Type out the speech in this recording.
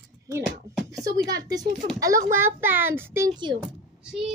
You know. So we got this one from LOL fans. Thank you.